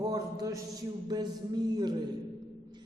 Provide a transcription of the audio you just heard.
Гордощів без міри.